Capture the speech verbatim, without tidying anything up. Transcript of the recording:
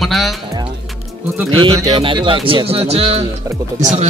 Menang. Saya. Untuk datanya Ini D N A itu kayak gini ya teman-teman. Saja. Nih, perkututnya.